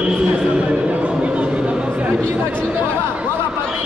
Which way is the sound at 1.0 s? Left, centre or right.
Right.